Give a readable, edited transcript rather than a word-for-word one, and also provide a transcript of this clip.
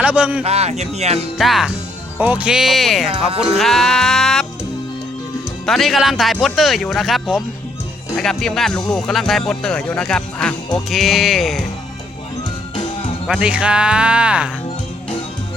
แล้วเบิง ค่ะเฮียนเฮียน จ้าโอเค ขอบคุณครับ ตอนนี้กำลังถ่ายโปสเตอร์อยู่นะครับผมนะครับทีมงานลูกๆกำลังถ่ายโปสเตอร์อยู่นะครับอ่ะโอเคสวัสดีค่ะ